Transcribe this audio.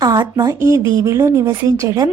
ఆత్మ ఈ దీవిలో నివసించడం.